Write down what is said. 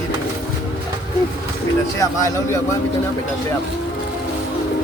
เป็นตาแซ่บไอ้แล้วเลือกมามีแต่แนวเป็นตาแซ่บ